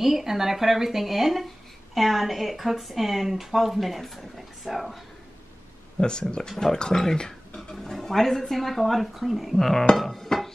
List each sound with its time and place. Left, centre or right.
0.0 s speech: centre
5.9 s speech: left
6.4 s music: centre
7.2 s a sound: centre
7.7 s speech: centre
9.6 s music: centre